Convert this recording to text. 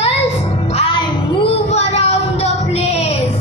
I move around the place.